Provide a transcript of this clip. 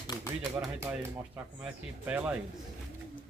No vídeo, agora a gente vai mostrar como é que pela eles.